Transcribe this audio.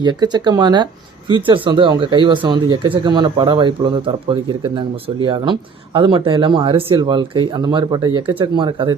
எக்கச்சக்கமான ஃபியூச்சர்ஸ் வந்து அவங்க கைவசம் வந்து எக்கச்சக்கமான பட வாய்ப்புகள் வந்து தற்போதைக்கு இருக்குன்னு நம்ம சொல்லி ஆகணும். அது மட்டும் இல்லாமல் அரசியல் வாழ்க்கை அந்த மாதிரிப்பட்ட எக்கச்சக்கமான கதை.